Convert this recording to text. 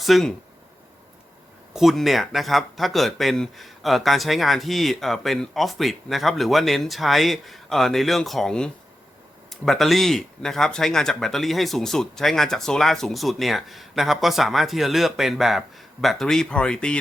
ซึ่ง คุณเนี่ยนะครับถ้าเกิดเป็นการใช้งานที่เป็น off grid นะครับหรือว่าเน้นใช้ในเรื่องของ แบตเตอรี่นะครับใช้งานจากแบตเตอรี่ให้สูงสุด ใช้งานจากโซลาร์สูงสุดเนี่ยนะครับก็สามารถที่จะเลือกเป็นแบบ battery priority.